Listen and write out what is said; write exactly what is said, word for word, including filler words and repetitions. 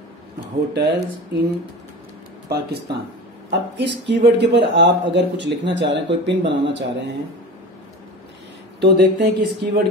Hotels in Pakistan. अब इस keyword के ऊपर आप अगर कुछ लिखना चाह रहे हैं, कोई पिन बनाना चाह रहे हैं, तो देखते हैं कि इस कीवर्ड।